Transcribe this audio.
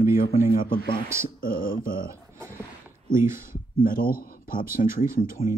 Be opening up a box of Leaf Metal Pop Century from